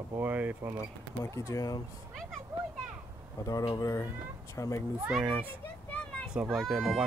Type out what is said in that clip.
My boy is on the monkey gyms. My daughter over there trying to make new friends, stuff like that. My wife.